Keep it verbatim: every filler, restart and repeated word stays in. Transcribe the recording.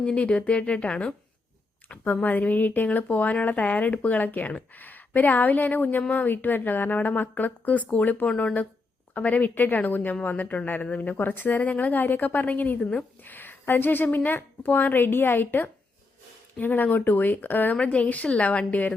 കുഞ്ഞിന്റെ ഇരുപത്തിയെട്ടാണ്. അപ്പം അതിന് വേണ്ടിയിട്ട് ഞങ്ങൾ പോകാനുള്ള തയ്യാറെടുപ്പുകളൊക്കെയാണ്. അപ്പോൾ രാവിലെ തന്നെ കുഞ്ഞമ്മ വീട്ടിൽ വരണ്ട, കാരണം അവിടെ മക്കൾക്ക് സ്കൂളിൽ പോകേണ്ടതുകൊണ്ട് അവരെ വിട്ടിട്ടാണ് കുഞ്ഞമ്മ വന്നിട്ടുണ്ടായിരുന്നത്. പിന്നെ കുറച്ച് നേരം ഞങ്ങൾ കാര്യമൊക്കെ പറഞ്ഞിങ്ങനെ ഇരുന്ന് അതിനുശേഷം പിന്നെ പോകാൻ റെഡിയായിട്ട് ഞങ്ങളങ്ങോട്ട് പോയി. നമ്മുടെ ജംഗ്ഷനിലാണ് വണ്ടി വരുന്നത്.